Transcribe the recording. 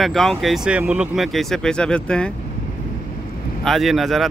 गांव कैसे, मुल्क में कैसे पैसा भेजते हैं, आज ये नज़ारा।